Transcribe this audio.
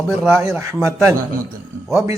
വബിറാഇ റഹ്മത്തൻ. റഹ്മത്തൻ..